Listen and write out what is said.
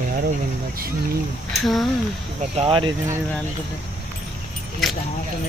यार वो बंदा छी। हाँ। बता रही थी मेरी बहन को तो ये कहाँ से।